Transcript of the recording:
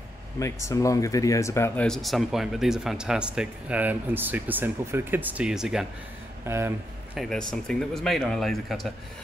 Make some longer videos about those at some point, but these are fantastic and super simple for the kids to use again. Hey, there's something that was made on a laser cutter.